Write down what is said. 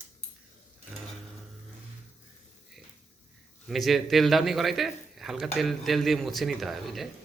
নিচে তেল দাওনি কড়াইতে? হালকা তেল তেল দিয়ে মুছে নিতে হয়, বুঝলে?